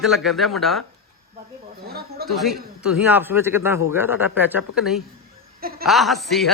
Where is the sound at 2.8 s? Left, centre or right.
Centre.